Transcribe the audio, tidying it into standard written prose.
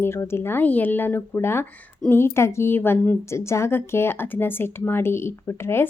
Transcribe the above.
ಇರೋದಿಲ್ಲ. ಎಲ್ಲನೂ ಕೂಡ ನೀಟಾಗಿ ಒಂದು ಜಾಗಕ್ಕೆ ಅದನ್ನು ಸೆಟ್ ಮಾಡಿ ಇಟ್ಬಿಟ್ರೆ.